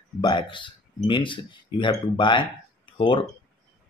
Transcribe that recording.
bikes. Means you have to buy 4.